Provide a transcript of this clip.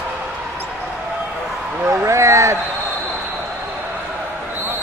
Little red.